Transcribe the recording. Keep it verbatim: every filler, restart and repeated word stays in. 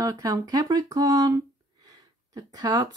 Welcome Capricorn. The cards.